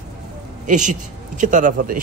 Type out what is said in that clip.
Eşit. İki tarafa da.